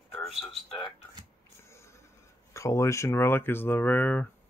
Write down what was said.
Thursus Deck. Collation Relic is the rare.